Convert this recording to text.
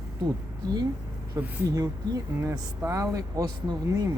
Тут тінь, щоб ці гілки не стали основними.